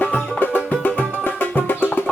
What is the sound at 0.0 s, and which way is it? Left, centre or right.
Music, left.